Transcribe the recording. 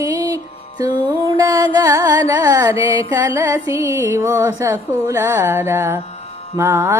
చూడగారే కలసి ఓ సకులారా. మా.